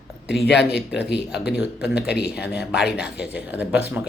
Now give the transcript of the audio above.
ત્રીજા નેત્રથી અગ્નિ ઉત્પન્ન કરી અને બાળી નાખે છે અને ભસ્મ.